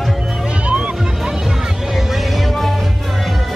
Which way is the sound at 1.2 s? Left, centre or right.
Centre.